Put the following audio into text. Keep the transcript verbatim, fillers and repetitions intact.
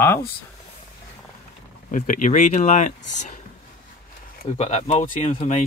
We've got your reading lights. We've got that multi-information.